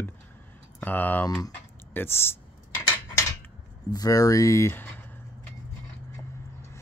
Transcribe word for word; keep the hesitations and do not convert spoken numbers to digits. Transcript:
Um, it's very...